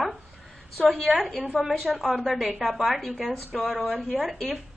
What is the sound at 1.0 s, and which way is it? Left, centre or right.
Speech, centre.